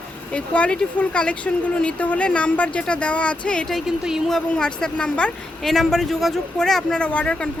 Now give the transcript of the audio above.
এই quality full কালেকশনগুলো নিতে হলে নাম্বার যেটা দেওয়া আছে এটাই কিন্তু ইমো এবং হোয়াটসঅ্যাপ নাম্বার। এই নাম্বারে যোগাযোগ করে আপনারা অর্ডার কনফার্ম।